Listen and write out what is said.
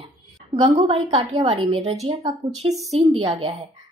गंगूबाई काठियावाड़ी में रजिया का कुछ ही सीन दिया गया है।